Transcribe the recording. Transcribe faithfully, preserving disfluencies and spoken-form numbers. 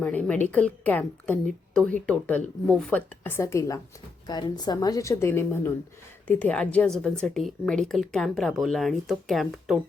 Medical camp त्यांनी तोही total मोफत असा केला, कारण समाजाच्या देणे म्हणून तिथे आजी आजोबांसाठी मेडिकल कॅम्प राबवला आणि तो कॅम्प टोटल.